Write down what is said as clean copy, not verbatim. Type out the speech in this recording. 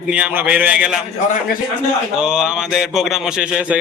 নিয়ে আমরা বের হয়ে গেলাম। তো আমাদের প্রোগ্রামও শেষ হয়েছে।